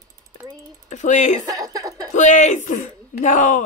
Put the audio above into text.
3. Please. Please. No.